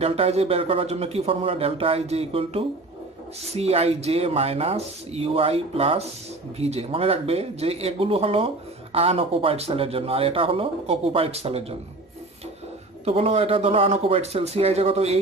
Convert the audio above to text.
Delta IJ বের করার জন্য কি formula? Delta ij equal to Cij minus ui plus vj। মনে রাখবে যে এগুলো হলো আনঅকুপাইড সেলের জন্য আর এটা হলো অকুপাইড সেলের জন্য। তো বলো, এটা ধরো unoccupied sell, CIJ কত?